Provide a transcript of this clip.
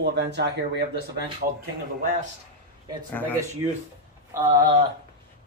Events out here. We have this event called King of the West. It's the biggest youth.